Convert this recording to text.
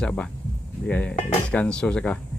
Sa ba? Deskanso sa ka.